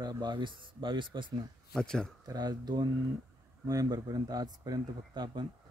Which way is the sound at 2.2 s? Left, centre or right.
Right.